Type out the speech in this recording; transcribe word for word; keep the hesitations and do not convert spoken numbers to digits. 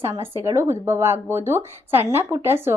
ಸಮಸ್ಯೆಗಳು ಉದ್ಭವ ಆಗ್ಬೋದು. ಸಣ್ಣ ಪುಟ್ಟ.